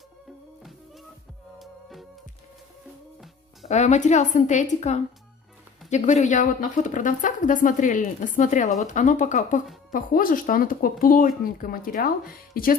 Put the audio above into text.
Материал синтетика. Я говорю, я вот на фото продавца, когда смотрела, вот оно пока похоже, что оно такой плотненький материал. И, честно